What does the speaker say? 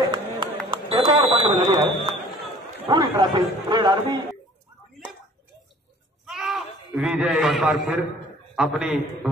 एक और पॉइंट बना लिया है पूरी तरह से रेड आर्मी। विजय एक बार फिर अपनी।